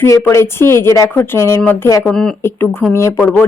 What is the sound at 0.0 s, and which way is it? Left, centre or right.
Speech, left.